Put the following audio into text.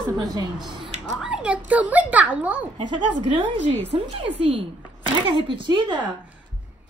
Pra gente. Olha o tamanho da mão. Essa é das grandes. Você não tinha assim. Será que é repetida?